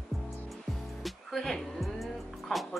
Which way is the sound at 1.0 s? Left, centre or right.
Centre.